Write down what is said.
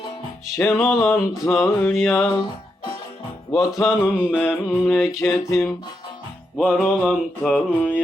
Şen ol Antalya, vatanım memleketim, var ol Antalya.